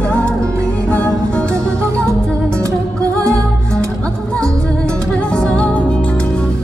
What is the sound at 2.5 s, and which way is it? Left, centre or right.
Music, right.